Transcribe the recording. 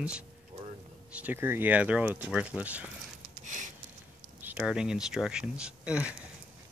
Sticker, yeah, they're all worthless. Starting instructions.